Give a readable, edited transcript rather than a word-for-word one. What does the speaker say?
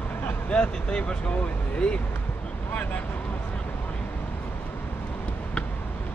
Ne, tai taip aš galvoju, nereik. Davai, dar.